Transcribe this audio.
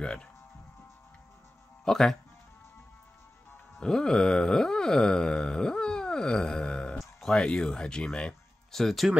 Good. Okay. Quiet you, Hajime. So the two